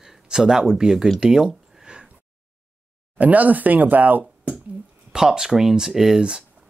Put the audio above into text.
So that would be a good deal. Another thing about pop screens is